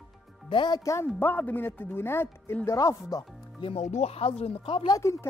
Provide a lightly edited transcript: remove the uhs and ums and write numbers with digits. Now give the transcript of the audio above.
ده كان بعض من التدوينات اللي رافضة لموضوع حظر النقاب، لكن.